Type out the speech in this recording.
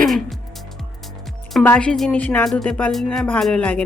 বাসি জিনিস না ধুতে পারলে না ভালো লাগে।